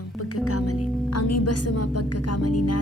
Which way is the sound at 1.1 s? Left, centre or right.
Left.